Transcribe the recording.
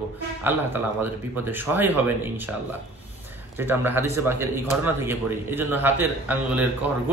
আল্লাহ তাআলা আমাদের বিপদে সহায় হবেন ইনশাআল্লাহ, যেটা আমরা হাদিসে পাকের এই ঘটনা থেকে পড়ি। এই জন্য হাতের আঙ্গুলের কর।